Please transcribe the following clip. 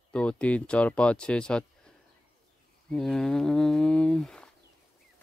Do, tin, char, panch, chhe, sat.